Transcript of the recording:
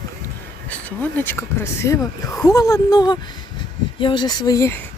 Сонечко красиво і холодно. Я вже свої.